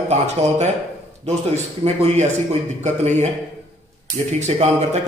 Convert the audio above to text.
कांच का होता है दोस्तों, इसमें कोई ऐसी कोई दिक्कत नहीं है, ये ठीक से काम करता है।